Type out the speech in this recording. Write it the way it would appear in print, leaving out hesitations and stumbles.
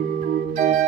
(no speech)